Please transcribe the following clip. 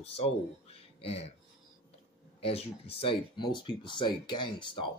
Soul. And as you can say, most people say Gangstalk.